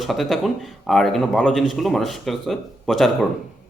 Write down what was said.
সাথে থাকুন আর এখানে ভালো জিনিসগুলো মানুষের কাছে প্রচার করুন।